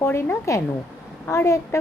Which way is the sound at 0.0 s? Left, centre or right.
Left.